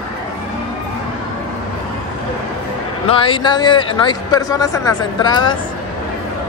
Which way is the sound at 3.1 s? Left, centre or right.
Centre.